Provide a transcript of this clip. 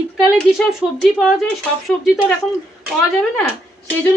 শীতকালে যেসব সবজি পাওয়া যায় সব সবজি তো আর এখন পাওয়া যাবে না, সেই জন্য।